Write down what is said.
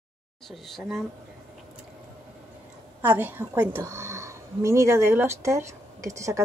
Soy Susana. A ver, os cuento. Mi nido de Gloster, que estoy sacando.